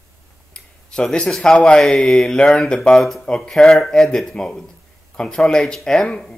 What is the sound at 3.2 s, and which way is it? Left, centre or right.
Speech, centre.